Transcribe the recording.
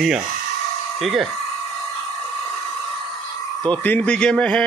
ठीक है। तो 3 बीघे में है।